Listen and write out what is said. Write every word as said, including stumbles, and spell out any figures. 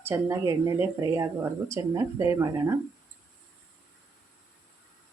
ಚೆನ್ನಾಗಿ ಎಣ್ಣೆಲೇ ಫ್ರೈ ಆಗೋವರೆಗೂ ಚೆನ್ನಾಗಿ ಫ್ರೈ ಮಾಡೋಣ.